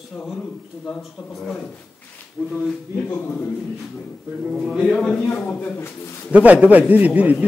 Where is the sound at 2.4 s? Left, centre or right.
Centre.